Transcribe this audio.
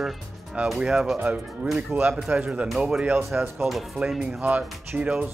We have a really cool appetizer that nobody else has called the Flaming Hot Cheetos.